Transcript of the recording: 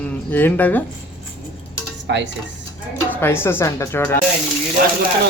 ఏంటవి? Spices. Spices అంట చూడండి.